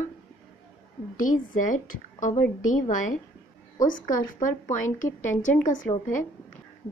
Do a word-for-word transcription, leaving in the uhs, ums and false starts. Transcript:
D z over d y उस curve पर point के टेंजेंट का स्लोप है।